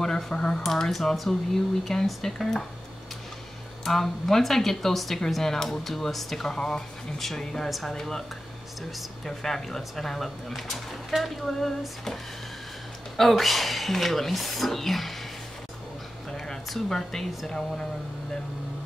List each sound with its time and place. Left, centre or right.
0.0 s speech: centre
3.8 s speech: centre
6.5 s speech: left
7.2 s speech: centre
9.2 s speech: centre
13.2 s speech: centre
16.3 s a sound: centre
16.6 s speech: centre